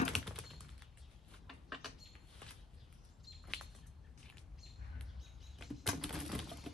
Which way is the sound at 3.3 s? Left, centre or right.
Centre.